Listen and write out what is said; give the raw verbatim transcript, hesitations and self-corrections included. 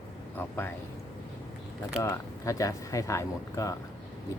ออกไป แล้วก็ถ้าจะให้ถ่ายหมดก็บิด